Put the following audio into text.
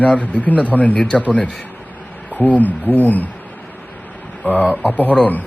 বিভিন্ন ধরনের নির্যাতনের, খুন, গুম, অপহরণ।